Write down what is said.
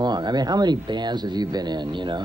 Long? I mean, how many bands have you been in, you know?